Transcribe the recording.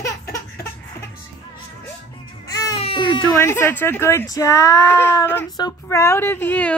You're doing such a good job. I'm so proud of you.